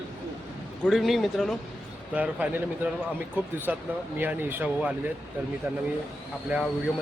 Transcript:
Good evening मित्रांनो. तर finally मित्रांनो, आम्ही खूप दिवसातनं मी आणि ईशा भाऊ आलेले आहेत. तर मी त्यांना आपल्या व्हिडिओमध्ये.